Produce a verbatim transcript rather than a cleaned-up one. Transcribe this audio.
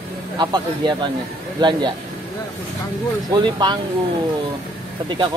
Apa kegiatannya? Belanja? Enggak, kuli panggul. Kuli panggul. Ketika